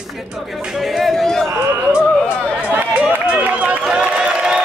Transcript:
Siento que en Venecia yo.